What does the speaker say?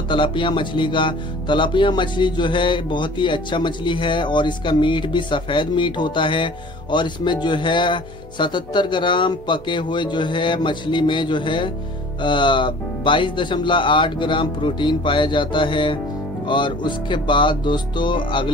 Tilapia मछली का। Tilapia मछली जो है बहुत ही अच्छा मछली है और इसका मीट भी सफ़ेद मीट होता है और इसमें जो है 77 ग्राम पके हुए जो है मछली में जो है 22.8 ग्राम प्रोटीन पाया जाता है। और उसके बाद दोस्तों अगले।